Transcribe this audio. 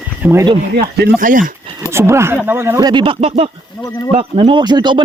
Mga idol, din makaya. Sobra. Grabe, back, back, back. Back, nanawag sila kauban.